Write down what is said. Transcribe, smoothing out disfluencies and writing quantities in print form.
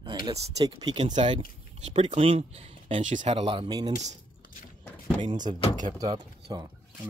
All right, let's take a peek inside. It's pretty clean, and she's had a lot of maintenance. Maintenance has been kept up, so.